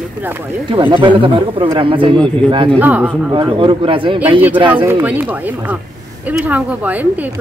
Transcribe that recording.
कुरा भयो। त्योभन्दा पहिला तपाईँहरूको प्रोग्राममा चाहिँ अरू कुरा चाहिँ बाह्य कुरा चाहिँ पनि भए, एउटै ठाउँको भए पनि त्यही।